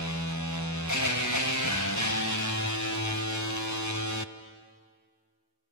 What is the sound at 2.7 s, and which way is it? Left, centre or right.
Music, left.